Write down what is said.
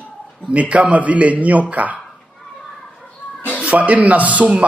Ni kama vile nyoka. Fa inna summa.